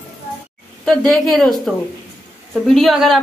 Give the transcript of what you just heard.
तो देखिए दोस्तों, तो वीडियो अगर आप।